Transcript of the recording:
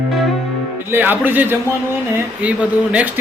એટલે આપણું જે જમવાનું હોય ને એ બધું નેક્સ્ટ.